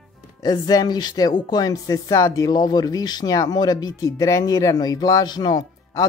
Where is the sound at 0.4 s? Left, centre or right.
Centre.